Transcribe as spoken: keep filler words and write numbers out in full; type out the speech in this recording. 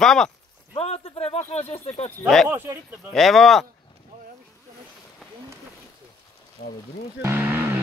Двама! Двама те пребаха, мъже се качи. Е. Ево! Абе, друго си.